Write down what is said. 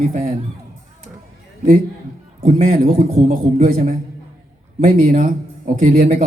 มีแฟน นี่คุณแม่หรือว่าคุณครูมาคุมด้วยใช่ไหม ไม่มีเนาะโอเคเรียนไปก่อน